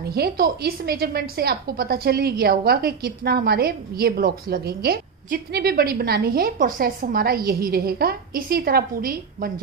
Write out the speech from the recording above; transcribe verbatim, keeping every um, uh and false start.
है। तो इस मेजरमेंट से आपको पता चल ही गया होगा कि कितना हमारे ये ब्लॉक्स लगेंगे। जितनी भी बड़ी बनानी है प्रोसेस हमारा यही रहेगा, इसी तरह पूरी बन जाए।